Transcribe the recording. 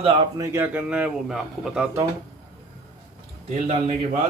आपने क्या करना है वो मैं आपको बताता हूँ। तेल डालने के बाद।